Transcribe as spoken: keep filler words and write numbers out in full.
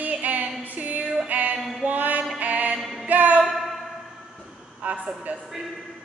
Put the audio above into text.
And two and one and go. Awesome, Dusty.